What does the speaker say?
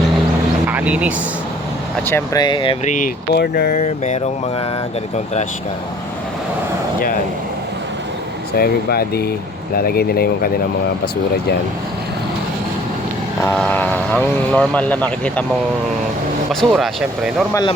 Napakalinis. At syempre, every corner merong mga ganitong trash can. Diyan. So everybody, lalagay nila yung kanilang mga basura dyan. Ang normal na makikita mong basura, syempre, normal.